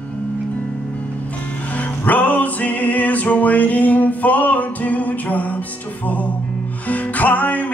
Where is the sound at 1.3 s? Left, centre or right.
Left.